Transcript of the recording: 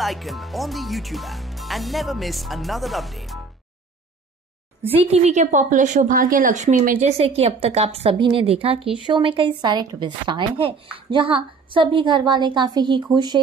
Icon on the YouTube app and never miss another update. Zee TV के popular show भाग्य लक्ष्मी में जैसे कि अब तक आप सभी ने देखा कि शो में कई सारे ट्विस्ट आए हैं, जहां सभी घर वाले काफी ही खुश है।